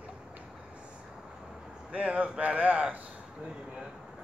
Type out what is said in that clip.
Damn, that was badass. Thank you, man.